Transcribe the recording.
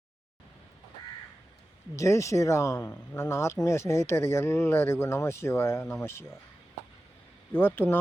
ಜೈ ಶ್ರೀರಾಮ್. ನನ್ನ ಆತ್ಮೀಯ ಸ್ನೇಹಿತರಿಗೆಲ್ಲರಿಗೂ ನಮಃ ಶಿವಾಯ, ನಮಃ ಶಿವಾಯ. ಇವತ್ತು.